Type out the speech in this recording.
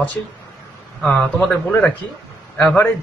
আছেই। তোমাদের বলে রাখি, অ্যাভারেজ।